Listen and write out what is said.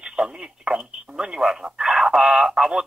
листиком, ну, неважно. А вот